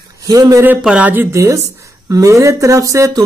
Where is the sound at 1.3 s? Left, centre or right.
Right.